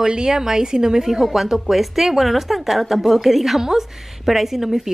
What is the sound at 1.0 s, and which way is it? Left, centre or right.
A woman's voice, centre.